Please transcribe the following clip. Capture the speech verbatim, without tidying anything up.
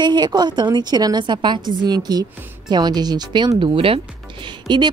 Recortando e tirando essa partezinha aqui, que é onde a gente pendura. E depois